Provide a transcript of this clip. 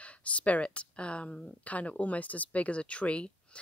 spirit, kind of almost as big as a tree.